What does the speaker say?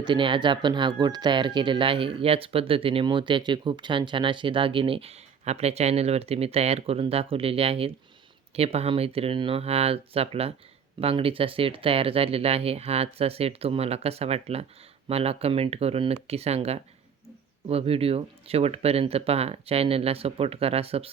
पद्धतीने आज आपण हा गोट तयार केलेला आहे. याच पद्धतीने मोत्याचे खूप छान छान असे दागिने आपल्या चॅनलवरती मी तयार करून दाखवलेले आहेत. हे पहा मैत्रिणींनो, हा आज आपला बांगडीचा सेट तयार झालेला आहे. हा आजचा सेट तुम्हाला कसा वाटला मला कमेंट करून नक्की सांगा व व्हिडिओ शेवटपर्यंत पहा. चॅनलला सपोर्ट करा, सबस्क्राईब.